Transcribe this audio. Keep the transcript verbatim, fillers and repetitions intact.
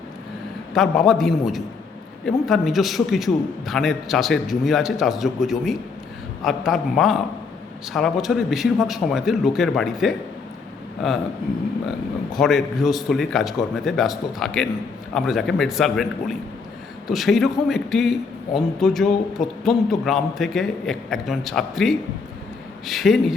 তার বাবা দিনমজুর এবং তার নিজস্ব কিছু ধানের চাষের জমি আছে, চাষযোগ্য জমি। আর তার মা সারা বছরের বেশিরভাগ সময়তে লোকের বাড়িতে ঘরের গৃহস্থলীর কাজকর্মেতে ব্যস্ত থাকেন, আমরা যাকে মেড সার্ভেন্ট বলি। তো সেই রকম একটি অন্তজ প্রত্যন্ত গ্রাম থেকে এক একজন ছাত্রী, সে নিজে।